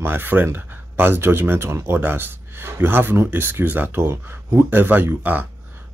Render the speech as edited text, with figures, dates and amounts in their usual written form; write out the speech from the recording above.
My friend, pass judgment on others. You have no excuse at all, whoever you are.